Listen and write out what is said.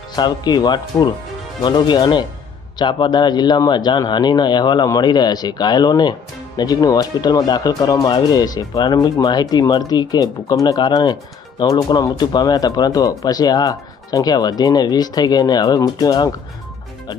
સાવકી, વાટપુર, મંડોગી અને ચાપાદારા જિલ્લામાં જાનહાનિના અહેવાલો મળી રહ્યા છે. ઘાયલોને નજીકની હોસ્પિટલમાં દાખલ કરવામાં આવી રહ્યા છે. પ્રારંભિક માહિતી મળતી કે ભૂકંપને કારણે 9 લોકોના મૃત્યુ પામ્યા હતા, પરંતુ પછી આ સંખ્યા વધીને 20 થઈ ગઈ અને હવે મૃત્યુઆંક.